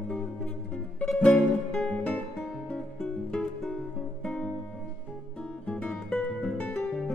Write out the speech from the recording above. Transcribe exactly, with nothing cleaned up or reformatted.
(no speech)